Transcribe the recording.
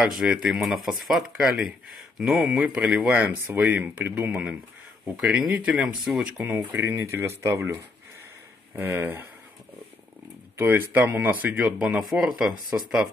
Также это и монофосфат калий, но мы проливаем своим придуманным укоренителем. Ссылочку на укоренитель оставлю. То есть там у нас идет Бонафорта, состав.